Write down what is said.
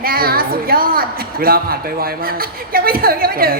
นะคะสุดยอด เวลาผ่านไปไวมาก ยังไม่ถึงยังไม่ถึง